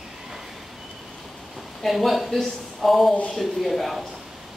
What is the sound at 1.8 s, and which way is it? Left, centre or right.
A woman's voice, centre.